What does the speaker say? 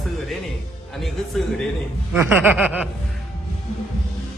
ซื้อได้นี่ อันนี้คือซื้อได้นี่